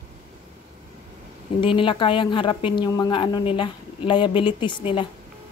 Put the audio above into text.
Hindi nila kayang harapin yung mga ano nila, liabilities nila.